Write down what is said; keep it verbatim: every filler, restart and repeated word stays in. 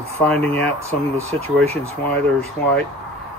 Finding out some of the situations why there's white.